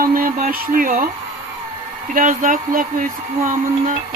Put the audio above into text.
Almaya başlıyor. Biraz daha kulak memesi kıvamında.